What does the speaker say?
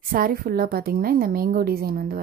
Sorry ஃபுல்லாக பார்த்தீங்கன்னா இந்த மேங்கோ டிசைன் வந்து.